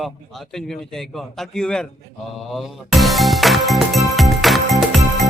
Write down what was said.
Ito yung gamit ko. Tag Heuer. Oo.